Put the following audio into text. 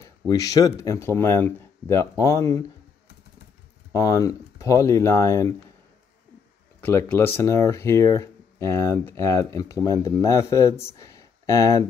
We should implement the on polyline click listener here and add implement the methods, and